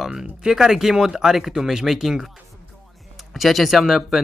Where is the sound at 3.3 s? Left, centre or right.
Centre.